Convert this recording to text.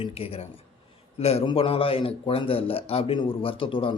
கேட்குறாங்க. இல்லை, ரொம்ப நாளாக எனக்கு குழந்தை இல்லை அப்படின்னு ஒரு வருத்தத்தோடு அந்த